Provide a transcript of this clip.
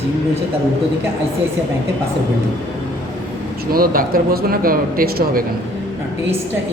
Gym রয়েছে তার উল্টো দিকে আইসিআইসিআই ব্যাংকের পাশের বিল্ডিং। শুধুমাত্র ডাক্তার বসবে না টেস্টও হবে কেন? না, টেস্টটা।